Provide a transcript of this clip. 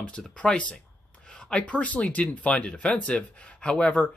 To the pricing. I personally didn't find it offensive. However,